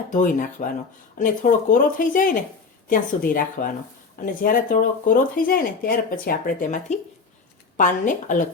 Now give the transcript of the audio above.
ધોઈ નાખવાનો અને થોડો કોરો થઈ જાય ને ત્યાં સુધી રાખવાનો. અને જ્યારે થોડો કોરો થઈ જાય ને ત્યારે પછી આપણે તેમાંથી પાનને અલગ.